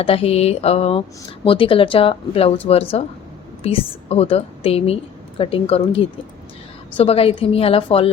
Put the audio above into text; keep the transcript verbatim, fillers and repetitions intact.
आता हे मोती कलरच्या ब्लाऊजवरचं पीस होतं, ते मी कटिंग करून घेते. सो बघा, इथे मी याला फॉल.